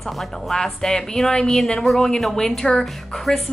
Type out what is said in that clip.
It's not like the last day, but you know what I mean? Then we're going into winter, Christmas.